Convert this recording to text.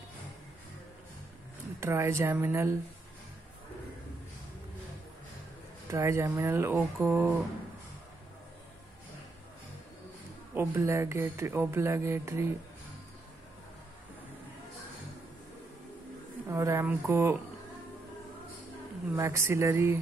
Trigeminal, ओ को obligatory और M को मैक्सिलरी।